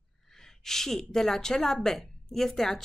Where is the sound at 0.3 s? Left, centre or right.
Centre.